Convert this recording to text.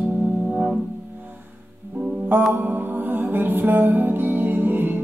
Oh, belle fleur.